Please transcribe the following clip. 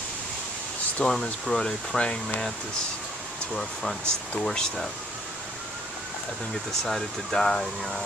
Storm has brought a praying mantis to our front doorstep. I think it decided to die near our